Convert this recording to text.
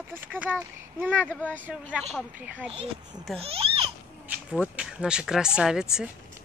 Ты сказал, не надо было с рюкзаком приходить. Да. Вот наши красавицы.